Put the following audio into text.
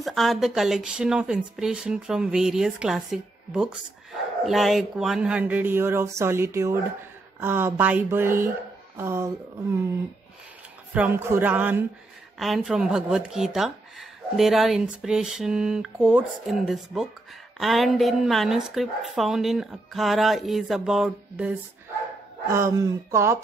Are the collection of inspiration from various classic books like 100 Year of Solitude, Bible, from Quran and from Bhagavad Gita. There are inspiration quotes in this book, and in manuscript found in Akhara is about this cop.